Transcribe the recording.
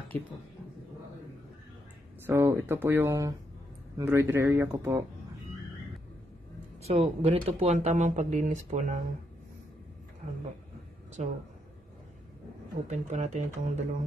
Po. So, ito po yung embroidery area ko po. So, ganito po ang tamang paglinis po ng ano. So, open po natin itong dalawang